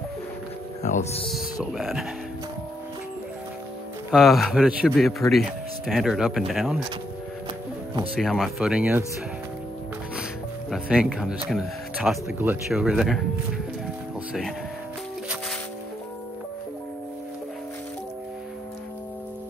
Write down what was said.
That was so bad. But it should be a pretty standard up and down. We'll see how my footing is. But I think I'm just gonna toss the glitch over there. We'll see.